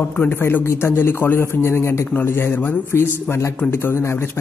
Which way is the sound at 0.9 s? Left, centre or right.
Left.